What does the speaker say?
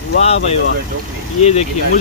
वाह भाई वाह, ये देखिए।